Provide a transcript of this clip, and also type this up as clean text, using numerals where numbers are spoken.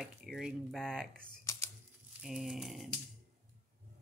Earring backs and.